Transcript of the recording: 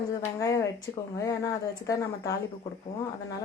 கொஞ்சம் வெங்காயம் வச்சுக்கோங்க, ஏன்னா அதை வச்சு தான் நம்ம தாளிப்பு கொடுப்போம். அதனால்.